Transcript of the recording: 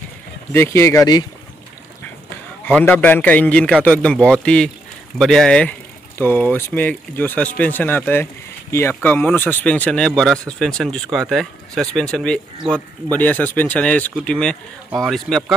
देखिए गाड़ी Honda brand का इंजन का तो एकदम बहुत ही बढ़िया है। तो इसमें जो सस्पेंशन आता है ये आपका मोनो सस्पेंशन है, बड़ा सस्पेंशन जिसको आता है। सस्पेंशन भी बहुत बढ़िया सस्पेंशन है स्कूटी में। और इसमें आपका